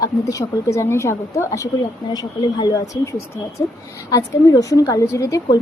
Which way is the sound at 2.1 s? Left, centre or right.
Left.